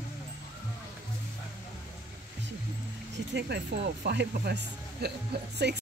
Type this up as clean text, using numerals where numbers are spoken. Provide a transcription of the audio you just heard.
She take like four or five of us. Six.